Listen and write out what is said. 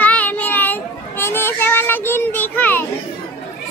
है मेरा, मैंने ऐसा वाला गेम देखा है।